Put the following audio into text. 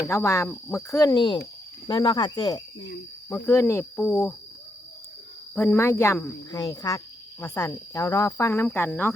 แล้วว่าเมื่อคืนนี่แม่นบ่ค่ะเจ๊ แม่น เมื่อคืนนี่ปู เพิ่นมาย่ำให้คักว่าสั่นเดี๋ยวรอฟังน้ำกันเนาะ